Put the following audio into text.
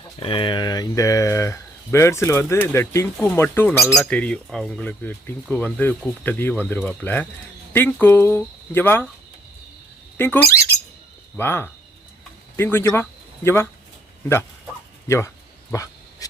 இந்த பேர்ட்ஸில் வந்து இந்த டிங்கு மட்டும் நல்லா தெரியும் அவங்களுக்கு. டிங்கு வந்து கூப்பிட்டதையும் வந்துடுவாப்புல. டிங்கு இங்கே வா, டிங்கு வா, டிங்கு இங்கே வா, இங்கே வா, இந்தா இங்கே வா, வா.